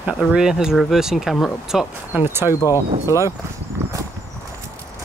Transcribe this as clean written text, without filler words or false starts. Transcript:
At the rear there's a reversing camera up top and a tow bar below.